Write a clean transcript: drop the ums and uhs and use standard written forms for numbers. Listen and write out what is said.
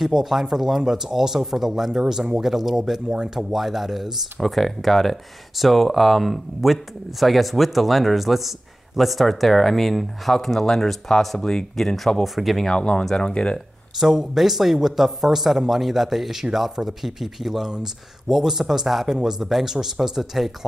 People applying for the loan, but it's also for the lenders, and we'll get a little bit more into why that is. Okay, got it. So I guess with the lenders, let's start there. I mean, how can the lenders possibly get in trouble for giving out loans? I don't get it. So basically, with the first set of money that they issued out for the PPP loans, what was supposed to happen was the banks were supposed to take